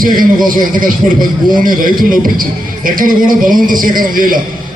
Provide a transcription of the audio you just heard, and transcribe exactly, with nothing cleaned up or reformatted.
సేకరణ కోసం ఎంత కష్టపడి ప్రతి భూమిని రైతులను ఒప్పించి ఎక్కడ కూడా బలవంత సేకరణ చేయాల.